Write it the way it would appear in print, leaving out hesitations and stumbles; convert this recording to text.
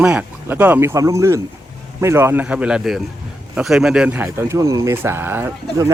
มาก แล้วก็มีความร่มรื่น ไม่ร้อนนะครับ เวลาเดิน เราเคยมาเดินถ่ายตอนช่วงเมษาช่วง